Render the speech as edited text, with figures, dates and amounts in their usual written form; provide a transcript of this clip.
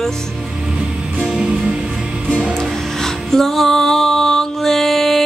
Long lay.